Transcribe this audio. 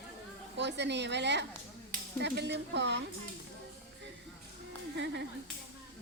โปรยเสน่ห์ไว้แล้ว แต่เป็นลืมของ